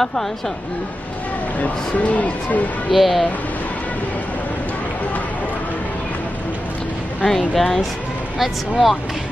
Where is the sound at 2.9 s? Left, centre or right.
Centre.